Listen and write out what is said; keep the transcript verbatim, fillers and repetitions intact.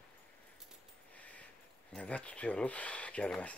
Nöbet tutuyoruz. Kermes.